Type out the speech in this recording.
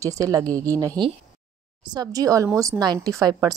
से लगेगी नहीं। सब्जी ऑलमोस्ट 95%